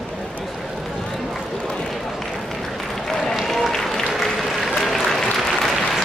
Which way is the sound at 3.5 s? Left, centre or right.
Centre.